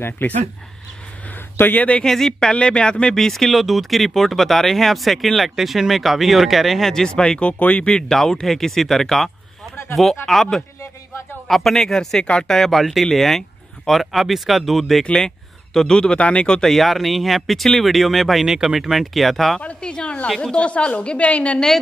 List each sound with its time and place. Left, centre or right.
0.2 s speech: left
1.3 s a sound: left
2.0 s speech: centre
7.2 s a woman's voice: left
7.9 s speech: centre
16.6 s speech: centre
19.6 s a woman's voice: left
20.5 s a woman's voice: left